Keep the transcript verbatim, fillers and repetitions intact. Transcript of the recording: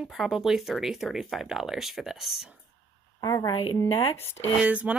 Probably thirty, thirty-five dollars for this. All right, next is one